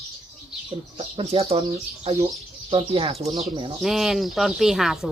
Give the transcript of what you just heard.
เพิ่นเสียตอนอายุตอนปี50เนาะคุณแม่เนาะ แม่นตอนปี50